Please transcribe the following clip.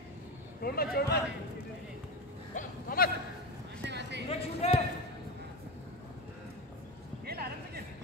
छोड़ मत, छोड़ मत।